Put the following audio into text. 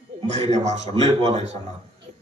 बाहेर माणसा लय बोलायचा ना.